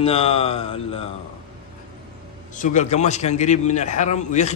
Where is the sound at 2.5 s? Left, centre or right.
Left.